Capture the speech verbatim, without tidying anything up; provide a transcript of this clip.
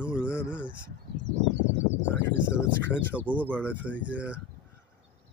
Know where that is. Actually said it's Crenshaw Boulevard, I think, yeah.